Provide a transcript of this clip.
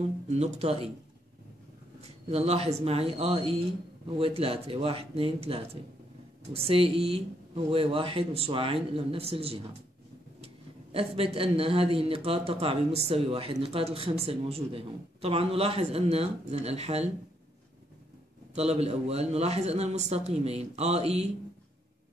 النقطة E. إذا لاحظ معي AE هو 3، 1 2 3، و CE هو 1، والشعاعين لهم نفس الجهة. أثبت أن هذه النقاط تقع بمستوى واحد، نقاط الخمسة الموجودة هون. طبعا نلاحظ أن إذن الحل الطلب الأول، نلاحظ أن المستقيمين AE.